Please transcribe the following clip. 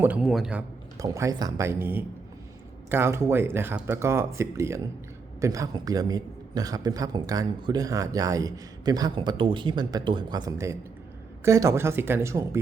หมดทั้งมวลครับของไพ่3ใบนี้9ถ้วยนะครับ แล้วก็10เหรียญเป็นภาพของพีระมิดนะครับ เป็นภาพของการคฤหาสน์ใหญ่ เป็นภาพของประตูที่มันประตูแห่งความสำเร็จ ก็ให้ตอบว่าชาวราศีกันในช่วงของปี